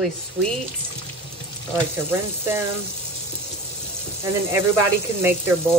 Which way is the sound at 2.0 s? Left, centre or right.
Centre.